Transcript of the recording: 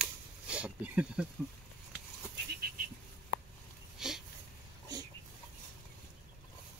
Partida.